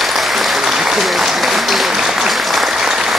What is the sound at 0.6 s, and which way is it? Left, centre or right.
Applause, centre.